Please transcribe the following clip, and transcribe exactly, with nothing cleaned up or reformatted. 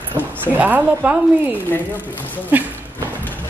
You all up on me. Can't help it. I'm sorry.